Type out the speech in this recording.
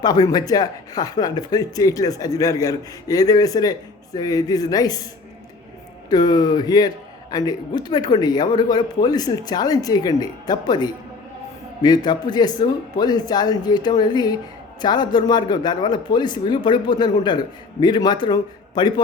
పాపం ఈ మధ్య అలాంటి పని చేయట్లేదు సజ్జనార్ గారు. ఏదేమైనా సరే, it is nice to hear. And గుర్తుపెట్టుకోండి, ఎవరు కూడా పోలీసులు ఛాలెంజ్ చేయకండి, తప్పది. మీరు తప్పు చేస్తూ పోలీసులు ఛాలెంజ్ చేయటం అనేది చాలా దుర్మార్గం. దానివల్ల పోలీసు విలువ పడిపోతుంది అనుకుంటారు, మీరు మాత్రం పడిపో.